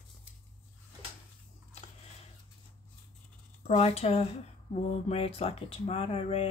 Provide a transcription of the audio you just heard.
Brighter warm reds like a tomato red.